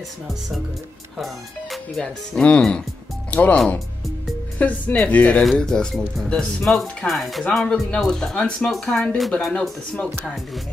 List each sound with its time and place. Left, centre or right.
1.1 s speech: centre
2.0 s speech: centre
4.6 s speech: centre
5.4 s speech: centre